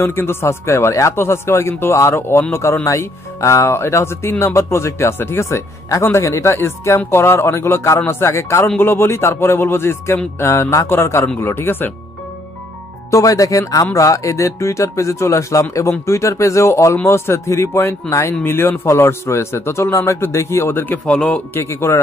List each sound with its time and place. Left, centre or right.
0.0 s speech: left
13.1 s speech: left
21.0 s a man's voice: centre
21.5 s speech: left